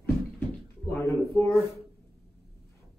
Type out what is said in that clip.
Lying on the floor.